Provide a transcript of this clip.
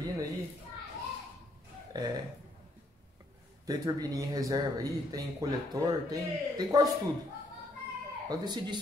Aí, tem turbininha em reserva aí, tem coletor, tem quase tudo. Eu decidi.